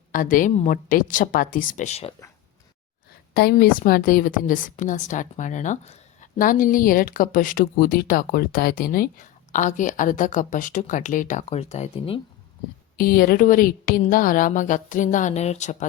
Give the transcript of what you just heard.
ಅದೇ ಮೊಟ್ಟೆ chapati special. Time waste ಮಾಡದೆ ಇವತ್ತಿನ ರೆಸಿಪಿನ ಸ್ಟಾರ್ಟ್ ಮಾಡೋಣ. ನಾನಿಲ್ಲಿ 2 ಕಪ್ಪಷ್ಟು ಗೋಧಿ ಹಿಟ್ಟು ಹಾಕ್ಕೊಳ್ತಾ ಇದ್ದೀನಿ. ಹಾಗೆ ಅರ್ಧ ಕಪ್ಪಷ್ಟು ಕಡಲೆ ಹಿಟ್ಟು ಹಾಕ್ಕೊಳ್ತಾ ಇದ್ದೀನಿ. ಈ 2.5 ಹಿಟ್ಟಿಂದ ಆರಾಮಾಗಿ 10ರಿಂದ 12 ಚಪಾತಿ.